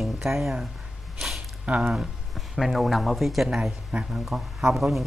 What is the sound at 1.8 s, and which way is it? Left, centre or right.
Speech, centre.